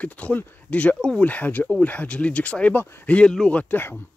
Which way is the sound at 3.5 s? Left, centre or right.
Left.